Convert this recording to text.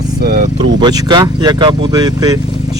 Трубочка, яка буде йти.